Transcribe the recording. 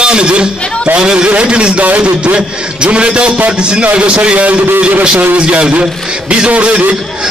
Devam edir. Hepimizi davet etti. Cumhuriyet Halk Partisi'nin arkadaşları geldi, belediye başkanlarımız geldi. Biz oradaydık.